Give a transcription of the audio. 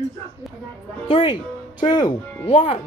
3, 2, 1.